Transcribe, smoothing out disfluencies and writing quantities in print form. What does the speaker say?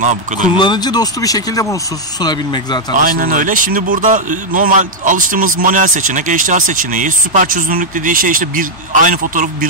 Abi bu kadar. Kullanıcı dostu bir şekilde bunu sunabilmek zaten. Aynen öyle. Şimdi burada normal alıştığımız manuel seçenek, HDR seçeneği, süper çözünürlük dediği şey işte bir aynı fotoğrafı bir